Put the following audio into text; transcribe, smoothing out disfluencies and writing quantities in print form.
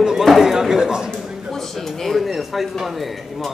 バッテリーあげようか。欲しいね。これね、サイズがね、今。